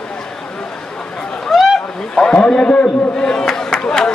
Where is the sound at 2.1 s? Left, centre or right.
Centre.